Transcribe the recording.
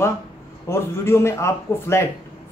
और उस वीडियो में आपको फ्लैट।